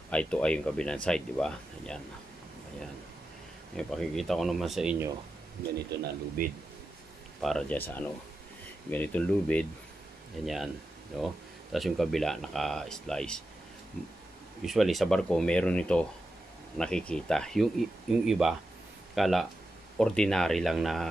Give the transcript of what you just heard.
Eye to eye yung kabilang side, di ba? Ayan. Ayan. Ngayon, pakikita ko naman sa inyo, ganito na lubid para dyan sa ano. Ganito lubid, ganyan, no? Tapos yung kabila naka-slice. Usually sa barko meron ito nakikita. Yung iba kala ordinary lang na.